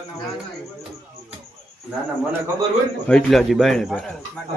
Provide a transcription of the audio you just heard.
ના ના, મને ખબર હોય ને. એટલે હજી બાયણે બેઠા.